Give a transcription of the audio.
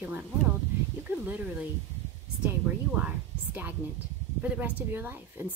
World, you could literally stay where you are, stagnant, for the rest of your life and